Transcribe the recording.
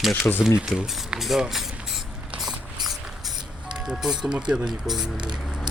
Ми що замітили. Да. Я просто мопеда ніколи не був.